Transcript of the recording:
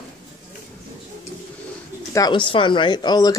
That was fun, right? Oh, look.